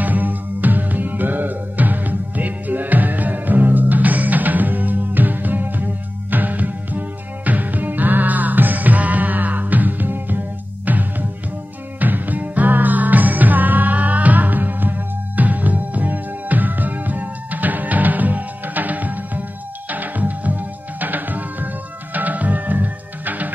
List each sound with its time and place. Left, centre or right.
0.0 s music: right